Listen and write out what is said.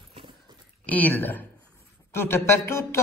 Il tutto e per tutto.